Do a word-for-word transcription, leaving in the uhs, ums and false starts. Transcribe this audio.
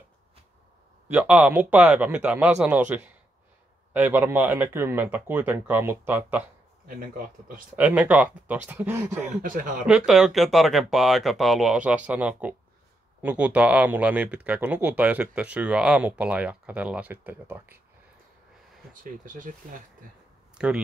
Ja aamupäivä, mitä mä sanoisin, ei varmaan ennen kymmentä kuitenkaan, mutta että Ennen kahtatoista. Ennen kahtatoista. Siinä se haarukka. Nyt ei oikein tarkempaa aikataulua osaa sanoa, kun nukutaan aamulla niin pitkään kun nukutaan ja sitten syödään aamupala ja katsellaan sitten jotakin. Mut siitä se sitten lähtee. Kyllä.